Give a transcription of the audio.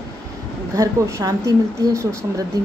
घर को शांति मिलती है, सुख समृद्धि।